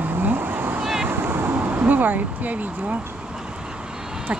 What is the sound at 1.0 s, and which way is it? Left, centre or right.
Vehicle, right.